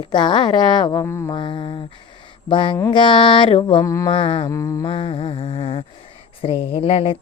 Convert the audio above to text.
రావమ్మ, బంగారు బొమ్మ అమ్మ శ్రీలలిత.